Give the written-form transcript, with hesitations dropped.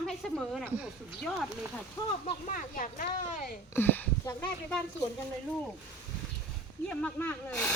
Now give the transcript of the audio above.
ให้เสมอนะโอ้สุดยอดเลยค่ะ ชอบมากๆ อยากได้ อยากได้ไปบ้านสวนจังเลยลูก เยี่ยมมากๆเลย